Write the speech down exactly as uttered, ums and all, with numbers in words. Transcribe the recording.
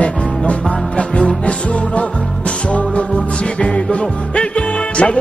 Non manca più nessuno, solo non si vedono i due. Ma